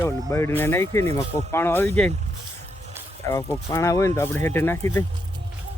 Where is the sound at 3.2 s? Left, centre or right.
Centre.